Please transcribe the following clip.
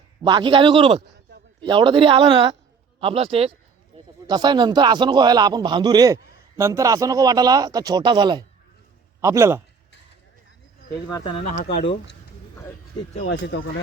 बाकी काय नाही करू बघ, एवढा तरी आला ना आपला स्टेज कसा आहे. नंतर असं नको व्हायला आपण भांदू रे, नंतर असं नको वाटायला का छोटा झालाय आपल्याला. स्टेज मारताना ना हा काढू तिच्या वाशी चौकाला.